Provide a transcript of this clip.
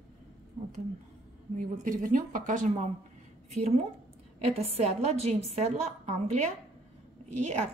Вот он. Мы его перевернем, покажем вам фирму. Это Седла, Джеймс Седла, Англия. И